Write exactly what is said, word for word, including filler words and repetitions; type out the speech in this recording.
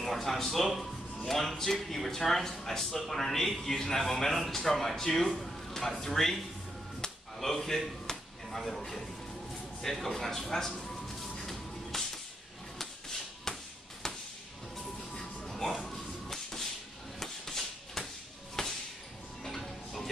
More time slow. One, two, he returns. I slip underneath using that momentum to start my two, my three, my low kick, and my middle kick. Okay, a couple times fast. One more.